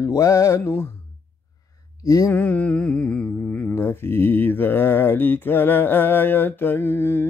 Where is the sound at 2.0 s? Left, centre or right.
Left.